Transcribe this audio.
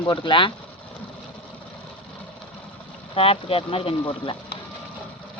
போட்டுக்கலாம். காரத்துக்கு ஏற்ற மாதிரி கொஞ்சம் போட்டுக்கலாம்.